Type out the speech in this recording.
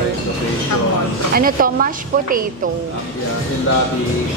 Ano to? Mashed potato. Ambiance, lobby.